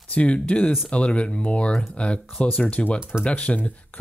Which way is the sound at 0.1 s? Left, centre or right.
Left.